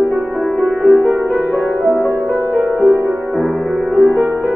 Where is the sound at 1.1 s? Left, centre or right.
Right.